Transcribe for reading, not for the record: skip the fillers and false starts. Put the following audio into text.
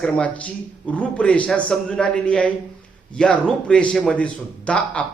अभ्यासक्रमाची रूपरेषा समजून आलेली आहे. या रूपरेषेमध्ये सुद्धा.